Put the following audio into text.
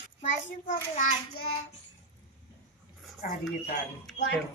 માસી, કોક લાવજે. આ રીત તારી.